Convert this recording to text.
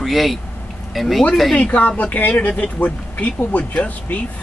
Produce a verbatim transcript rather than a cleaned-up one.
Create and Wouldn't be maintain. complicated if it would, people would just be.